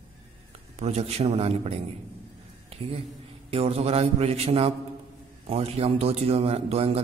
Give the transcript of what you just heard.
Projection बनाने पड़ेंगे, ठीक है। ये ऑर्थोग्राफिक प्रोजेक्शन आप मोस्टली हम दो चीज़ों में, दो एंगल।